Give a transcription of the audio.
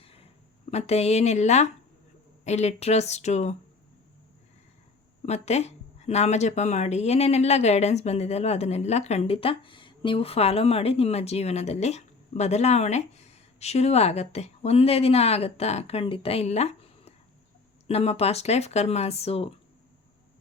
ಮತ್ತು ಏನೆಲ್ಲ ಇಲ್ಲಿ ಟ್ರಸ್ಟು ಮತ್ತು ನಾಮಜಪ ಮಾಡಿ, ಏನೇನೆಲ್ಲ ಗೈಡೆನ್ಸ್ ಬಂದಿದೆ ಅಲ್ವ, ಅದನ್ನೆಲ್ಲ ಖಂಡಿತ ನೀವು ಫಾಲೋ ಮಾಡಿ. ನಿಮ್ಮ ಜೀವನದಲ್ಲಿ ಬದಲಾವಣೆ ಶುರುವಾಗತ್ತೆ. ಒಂದೇ ದಿನ ಆಗುತ್ತಾ? ಖಂಡಿತ ಇಲ್ಲ. ನಮ್ಮ ಪಾಸ್ಟ್ ಲೈಫ್ ಕರ್ಮಾಸು.